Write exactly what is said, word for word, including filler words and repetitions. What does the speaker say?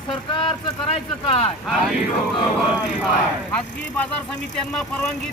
सरकारचं करायचं काय? खाजगी बाजार समित्यांना परवानगी.